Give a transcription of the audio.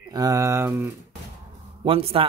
Once that